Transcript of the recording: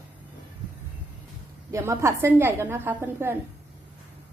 เดี๋ยวมาผัดเส้นใหญ่กันนะคะเพื่อนๆ